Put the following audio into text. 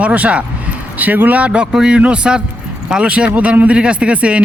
ভরসা, সেগুলা doctor Yunus sir মালয়েশিয়ার প্রধানমন্ত্রীর কাছ থেকে চেয়ে।